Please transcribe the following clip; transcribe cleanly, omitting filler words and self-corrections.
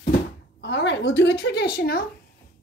All right, we'll do it traditional.